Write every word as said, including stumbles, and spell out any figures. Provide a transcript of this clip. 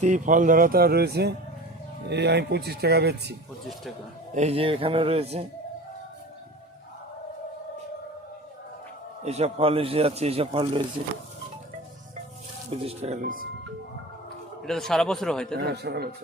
এই ফল ধরাটা রয়েছে, এই আমি পঁচিশ টাকা বেচছি। পঁচিশ টাকা। এই যে এখানে রয়েছে, এইসব ফল এসে যাচ্ছে, এইসব ফল রয়েছে, পঁচিশ টাকা রয়েছে। এটা তো সারা বছর হয়, তাই তো? হ্যাঁ, সারা বছর।